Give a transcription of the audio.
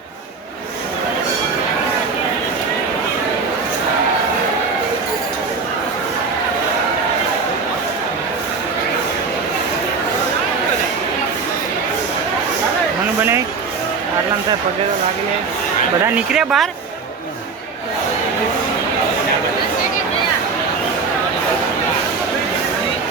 મને બને આટલા થાય, પગે તો લાગી લે. બધા નીકળ્યા બહાર.